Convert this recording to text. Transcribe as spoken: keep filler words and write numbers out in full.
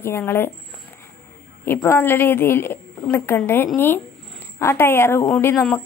ഞങ്ങൾ ഇപ്പോൾ നല്ല രീതിയിൽ നിൽക്കുന്നുണ്ട്. ഇനി ആ ടയർ കൂടി നമുക്ക്.